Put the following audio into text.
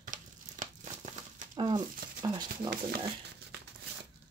Oh, there's something else in there.